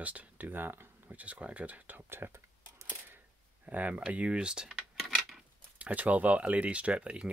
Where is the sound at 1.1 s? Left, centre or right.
Right.